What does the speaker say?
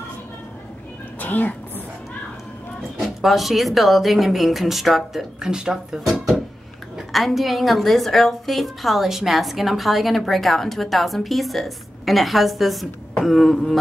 Dance. While she's building and being constructive, I'm doing a Liz Earle face polish mask, and I'm probably gonna break out into 1,000 pieces. And it has this.